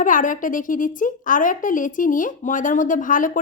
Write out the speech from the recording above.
আরও একটা দেখিয়ে দিচ্ছি। আরও একটা লেচি নিয়ে ময়দার মধ্যে ভালো করে।